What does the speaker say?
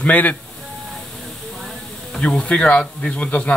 Made it, you will figure out this one does not.